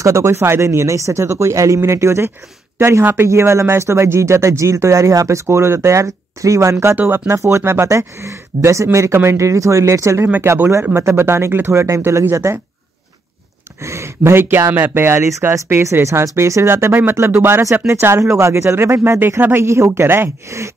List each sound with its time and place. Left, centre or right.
0.0 s speech: right
3.3 s speech: right
13.8 s speech: right
20.4 s speech: right